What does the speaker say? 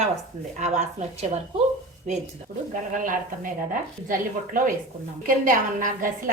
వస్తుంది. ఆ వాసన వచ్చే వరకు వేయించుదాం. ఇప్పుడు గలగలలాడుతున్నాయి కదా, జల్లిబుట్టలో వేసుకుందాం. కింద ఏమన్నా గసిలు.